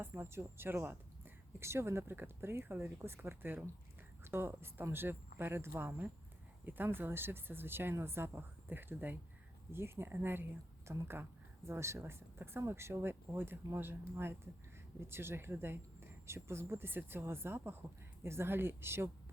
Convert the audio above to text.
Вас навчу чарувати. Якщо ви, наприклад, приїхали в якусь квартиру, хтось там жив перед вами, і там залишився, звичайно, запах тих людей, їхня енергія тонка залишилася. Так само, якщо ви одяг, може, маєте від чужих людей, щоб позбутися цього запаху і взагалі, щоб